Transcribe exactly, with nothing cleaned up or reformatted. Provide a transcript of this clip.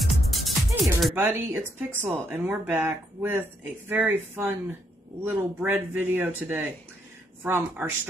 Hey everybody, it's Pixel, and we're back with a very fun little bread video today from our